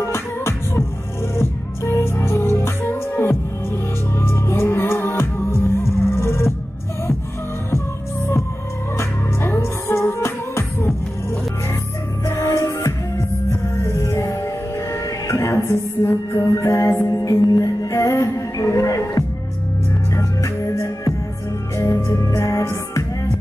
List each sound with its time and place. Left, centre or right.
0.0 s beatboxing: left
1.3 s music: left
8.9 s music: left
12.3 s music: left